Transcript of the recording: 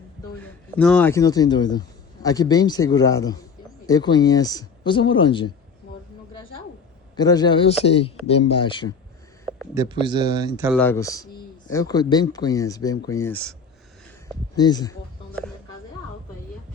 Doido aqui. Não, aqui não tem doido. Aqui bem segurado. Eu conheço. Você mora onde? Moro no Grajaú. Grajaú, eu sei, bem baixo. Depois Interlagos. Isso. Eu bem conheço, bem conheço. Neyse. O portão da minha casa é alto, aí.